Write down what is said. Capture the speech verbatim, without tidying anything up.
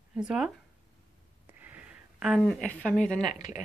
as well. And if I move the necklace,